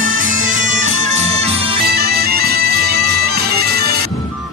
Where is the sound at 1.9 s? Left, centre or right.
Right.